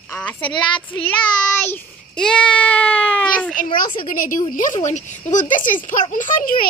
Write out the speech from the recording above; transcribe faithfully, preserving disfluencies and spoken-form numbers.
Ocelot's Life. Yeah! Yes, and we're also gonna do another one. Well, this is part one hundred.